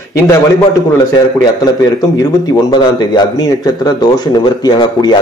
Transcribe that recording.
இந்த வழிபாட்டு குழுல சேரக்கூடிய அத்தனை பேருக்கும் 29ஆம் தேதி அக்னி நட்சத்திர தோஷ நிவர்த்தியாக கூடிய.